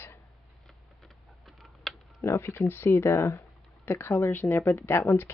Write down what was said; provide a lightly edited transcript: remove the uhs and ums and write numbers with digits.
I don't know if you can see the colors in there, but that one's